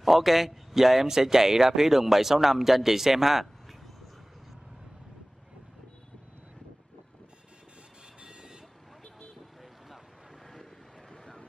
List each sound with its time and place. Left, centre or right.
0.0 s a man's voice: centre
8.2 s vehicle: centre
11.1 s vehicle: centre